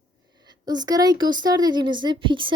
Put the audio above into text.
Izgarayı göster dediğinizde piksel.